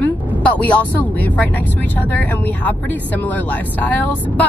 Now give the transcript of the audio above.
But we also live right next to each other and we have pretty similar lifestyles. But